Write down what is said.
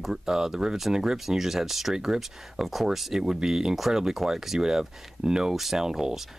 the rivets in the grips and you just had straight grips, of course it would be incredibly quiet because you would have no sound holes.